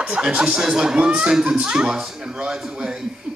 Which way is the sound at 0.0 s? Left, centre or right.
Right.